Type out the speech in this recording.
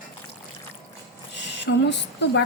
সমস্ত।